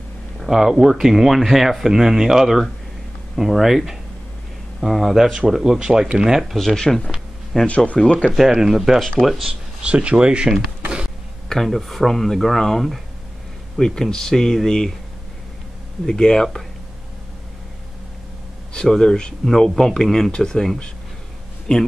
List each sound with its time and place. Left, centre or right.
0.5 s speech: centre
5.1 s speech: centre
6.6 s speech: centre
7.6 s speech: left
8.5 s speech: centre
9.5 s speech: centre
11.4 s speech: centre
16.1 s speech: centre
18.7 s speech: centre